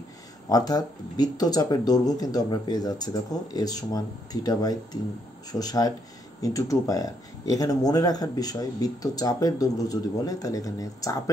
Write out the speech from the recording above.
অর্থাৎ বৃত্তচাপের দৈর্ঘ্য কিন্তু আমরা পেয়ে যাচ্ছি। দেখো এস সমান theta by 360 into 2 pi আর। এখানে মনে রাখার বিষয়, বৃত্তচাপের দৈর্ঘ্য যদি বলে তাহলে এখানে চাপের।